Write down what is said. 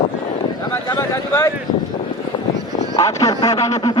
আজকের প্রধান অতিথি।